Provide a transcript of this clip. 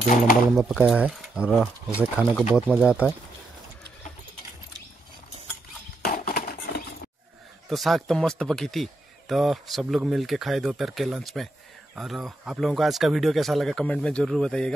लंबा लंबा पकाया है और उसे खाने को बहुत मज़ा आता है। तो साग तो मस्त पकी थी, तो सब लोग मिल के खाए दोपहर के लंच में। और आप लोगों को आज का वीडियो कैसा लगा कमेंट में ज़रूर बताइएगा।